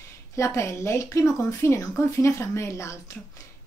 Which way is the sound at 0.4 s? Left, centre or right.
Left.